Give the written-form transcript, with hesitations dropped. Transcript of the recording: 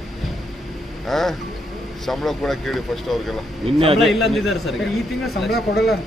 ಹಾಂ, ಸಂಬಳ ಕೂಡ ಕೇಳಿ ಫಸ್ಟ್ ಅವ್ರಿಗೆಲ್ಲ. ನಿನ್ನೆ ಇಲ್ಲ ಅಂದಿದ್ದಾರೆ ಸರ್. ಈ ತಿಂಗಳ ಸಂಬಳ ಕೊಡಲ್ಲ.